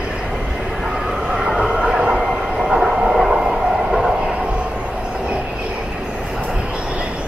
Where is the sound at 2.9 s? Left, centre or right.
Centre.